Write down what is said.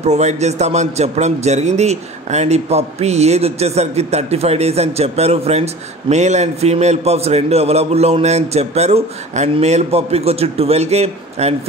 Provide చేస్తామని చెప్పడం జరిగింది. అండ్ ఈ పప్పీ ఏజ్ వచ్చేసరికి 35 డేస్ అని చెప్పారు friends. Male and female pups రెండు అవైలబుల్లో ఉన్నాయని చెప్పారు. అండ్ మేల్ పప్పీకి వచ్చి 12K and